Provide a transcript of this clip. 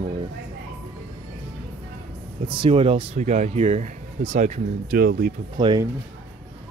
Let's see what else we got here, aside from the Dua Lipa playing.